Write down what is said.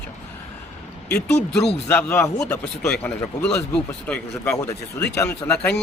І тут вдруг за 2 года, після того, як мене вже побило СБУ, після того, як вже 2 года ці суди тягнуться, наконец.